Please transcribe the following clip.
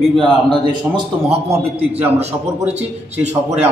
আমরা যে সমস্ত মহকুমা ভিত্তিক যে আমরা সফর করেছি, সেই সফরে।